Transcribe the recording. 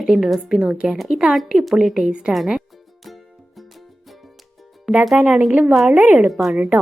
Recipe നോക്കിയാൽ ഇത് അടിപൊളി ടേസ്റ്റാണ്. ഉണ്ടാക്കാനാണെങ്കിലും വളരെ എളുപ്പമാണ് കേട്ടോ.